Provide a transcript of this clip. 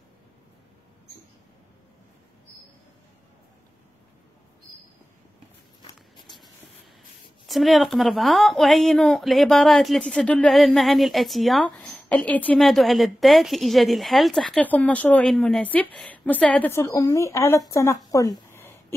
تمرين رقم 4، أعين العبارات التي تدل على المعاني الآتية: الاعتماد على الذات لإيجاد الحل، تحقيق مشروع مناسب، مساعدة الأم على التنقل.